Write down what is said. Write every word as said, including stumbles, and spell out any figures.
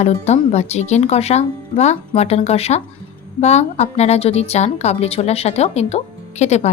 আলুর দম বা চিকেন কষা বা মাটন কষা, বা আপনারা যদি চান কাবলি ছোলার সাথেও কিন্তু খেতে পারেন।